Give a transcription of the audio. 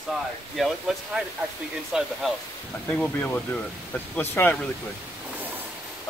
Yeah, let's hide actually inside the house. I think we'll be able to do it. Let's try it really quick.